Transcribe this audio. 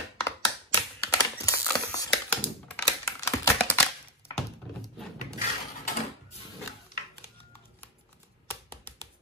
(no speech)